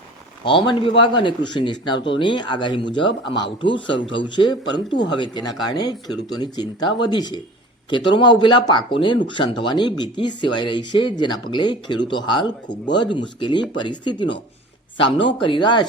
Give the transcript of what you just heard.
હવામાન વિભાગ અને કૃષિ નિષ્ણાતોની આગાહી મુજબ આ માવઠું શરૂ થયું છે, પરંતુ હવે તેના કારણે ખેડૂતોની ચિંતા વધી છે. ખેતરોમાં ઉભેલા પાકોને નુકસાન થવાની ભીતિ સેવાઈ રહી છે, જેના પગલે ખેડૂતો હાલ ખૂબ જ મુશ્કેલી પરિસ્થિતિનો સામનો કરી રહ્યા છે.